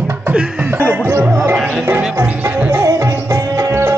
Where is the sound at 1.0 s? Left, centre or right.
Right.